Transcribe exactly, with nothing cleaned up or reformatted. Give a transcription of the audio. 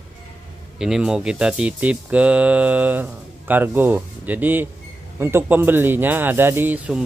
Ini mau kita titip ke kargo. Jadi untuk pembelinya ada di Sumbar.